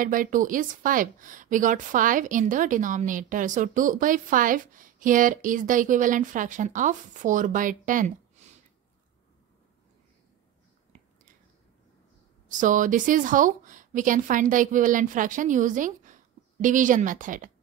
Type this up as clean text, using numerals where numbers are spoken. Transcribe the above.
By 2 is 5. We got 5 in the denominator. So 2 by 5 here is the equivalent fraction of 4 by 10. So this is how we can find the equivalent fraction using division method.